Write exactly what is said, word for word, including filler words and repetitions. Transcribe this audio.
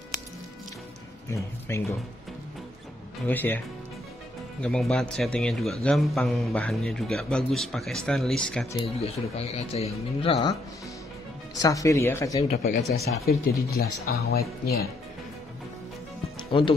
Nih, mango. Bagus ya. Gampang banget, settingnya juga gampang, bahannya juga bagus, pakai stainless, kacanya juga sudah pakai kaca yang mineral safir ya, kacanya udah pakai kaca safir, jadi jelas awetnya. Untuk